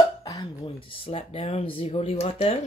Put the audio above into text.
I'm going to slap down the holy water.